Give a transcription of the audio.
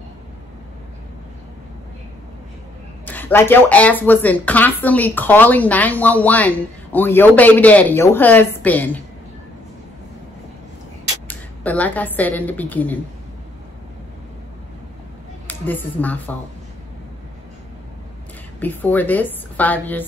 Like your ass wasn't constantly calling 911 on your baby daddy, your husband. But like I said in the beginning, this is my fault. Before this, 5 years